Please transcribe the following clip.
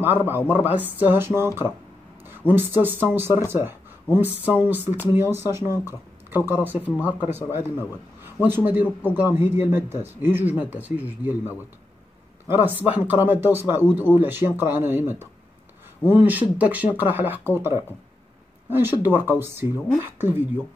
مع 4، ومن 4 ل 6 شنو غنقرا، ومن 6 ل 6 ونص نرتاح، ومن 6 ونص ل 8 ونص شنو غنقرا. كنلقى راسي في النهار قريت 4 د المواد. وأنتم ديروا programme هي ديال المادات، هي جوج مادات، هي جوج ديال المواد. راه الصباح نقرا مادة وصباح والعشيه نقرا أنا هي مادة، ونشد داكشي نقرا على حقه وطريقه. نشد ورقة وستيلو ونحط الفيديو.